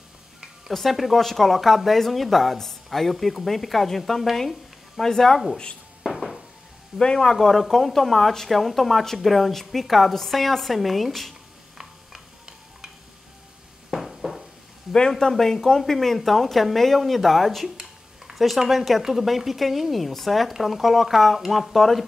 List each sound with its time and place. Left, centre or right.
0.8 s speech: centre
4.4 s a sound: centre
5.0 s speech: centre
6.0 s a sound: centre
7.0 s speech: left
7.2 s speech: centre
11.8 s stir: centre
13.8 s a sound: centre
15.0 s speech: centre